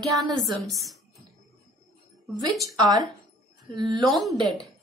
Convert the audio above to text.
Organisms which are long dead.